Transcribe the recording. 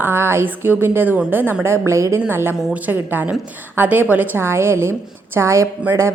ആ ഐസ് ക്യൂബിന്റേത് കൊണ്ട് നമ്മുടെ ബ്ലേഡിന് നല്ല മൂർച്ച കിട്ടാനും അതേപോലെ ചായയിലും ചായയുടെ.